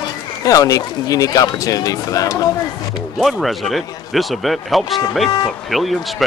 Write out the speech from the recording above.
You know, unique opportunity for them. For one resident, this event helps to make Papillion special.